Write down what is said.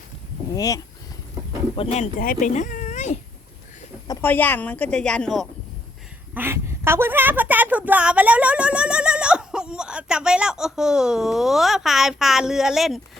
นี่ บ่แน่นจะให้ไปไหน แล้วพอย่างมันก็จะยันออก อ่ะ ขอบคุณค่ะ พระอาจารย์สุดหล่อมาเร็วเร็วเร็วเร็วเร็วเร็ว จับไปแล้ว โอ้โห พายพาเรือเล่น